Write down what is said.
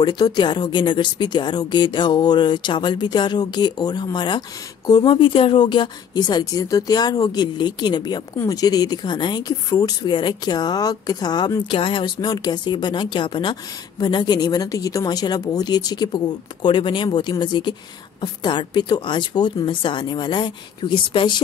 पकौड़े तो तैयार हो गए, नगट्स भी तैयार हो गए और चावल भी तैयार हो गए और हमारा कोरमा भी तैयार हो गया। ये सारी चीज़ें तो तैयार होगी, लेकिन अभी आपको मुझे ये दिखाना है कि फ्रूट्स वगैरह क्या था, क्या है उसमें और कैसे बना, क्या बना, बना के नहीं बना। तो ये तो माशाल्लाह बहुत ही अच्छे के पकौड़े बने हैं, बहुत ही मज़े के। अफ्तार पे तो आज बहुत मज़ा आने वाला है क्योंकि स्पेशल।